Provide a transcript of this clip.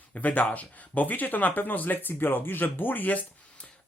wydarzy. Bo wiecie to na pewno z lekcji biologii, że ból jest